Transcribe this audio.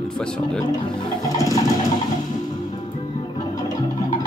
Une fois sur deux.